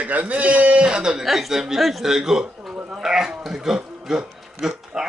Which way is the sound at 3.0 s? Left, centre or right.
Centre.